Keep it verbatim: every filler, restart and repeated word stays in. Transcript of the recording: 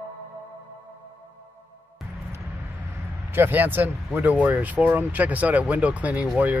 Jeff Hansen, Window Warriors Forum. Check us out at window cleaning warriors.